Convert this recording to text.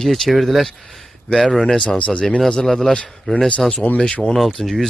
Çevirdiler ve Rönesans'a zemin hazırladılar. Rönesans 15 ve 16.